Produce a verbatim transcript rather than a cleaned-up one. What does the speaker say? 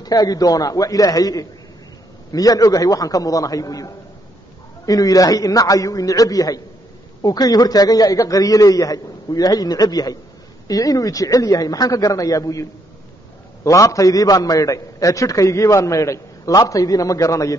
Taagi doonaa waa Ilaahay e, miyaan ogahay waxaan ka mudanahay buu yidhi. Inuu Ilaahay inacayo, uu ineceb yahay, uu kan hor taagan yahay iga qariyo leeyahay, uu Ilaahay ineceb yahay iyo inuu ijecel yahay maxaan ka garanayaa buu yidhi. Laabtaydii baan maydhay, ee jidhkaygii baan maydhay, laabtaydiina ma garanayo.